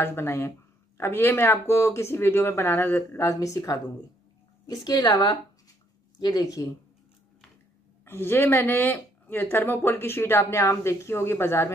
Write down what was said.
बनाए हैं। अब ये मैं आपको किसी वीडियो में बनाना लाजमी सिखा दूंगी। इसके अलावा ये देखिए, ये मैंने थर्मोकोल की शीट आपने आम देखी होगी बाज़ार में।